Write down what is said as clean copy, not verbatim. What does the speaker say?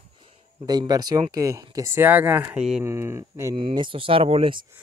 De inversión que se haga en estos árboles.